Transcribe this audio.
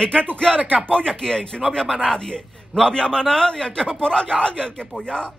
¿Y qué tú quieres? ¿Que apoye a quién? Si no había más nadie. No había más nadie. Hay que por alguien, hay que apoyar.